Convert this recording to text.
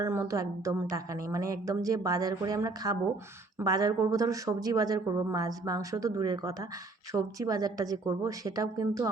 মতো একদম টাকা নেই। মানে একদম যে বাজার করে আমরা খাবো, বাজার করবো, ধরো সবজি বাজার করবো, মাছ মাংস তো দূরের কথা, সবজি বাজারটা যে করব সেটাও কিন্তু।